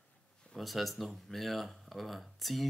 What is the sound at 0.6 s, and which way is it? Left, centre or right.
Speech, centre.